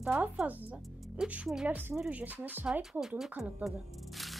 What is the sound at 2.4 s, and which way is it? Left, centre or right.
Speech, right.